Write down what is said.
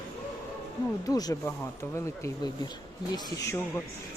Ну, дуже багато, великий вибір. Є із чого.